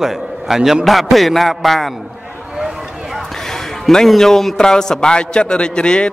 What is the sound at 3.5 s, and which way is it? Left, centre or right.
A man's voice, centre.